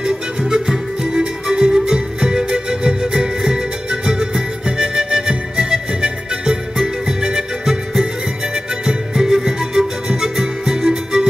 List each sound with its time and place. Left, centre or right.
0.0 s music: centre
8.8 s music: centre